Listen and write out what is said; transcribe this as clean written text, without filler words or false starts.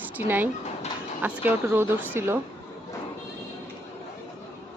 বৃষ্টি নাই, আজকে একটু রোদ উঠছিল।